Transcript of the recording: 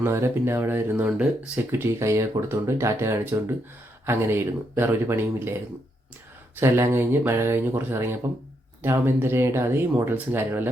വരെ പിന്നെ അവിടെ ഇരുന്നുകൊണ്ട് സെക്യൂരിറ്റി കയ്യൊക്കെ കൊടുത്തുകൊണ്ട് ടാറ്റ കാണിച്ചുകൊണ്ട് അങ്ങനെ ഇരുന്നു. വേറെ ഒരു പണിയും ഇല്ലായിരുന്നു. സോ എല്ലാം കഴിഞ്ഞ് മഴ കഴിഞ്ഞ് കുറച്ച് ഇറങ്ങിയപ്പം രാമേന്ദ്രയുടെ അതേ മോഡൽസും കാര്യങ്ങളെല്ലാം.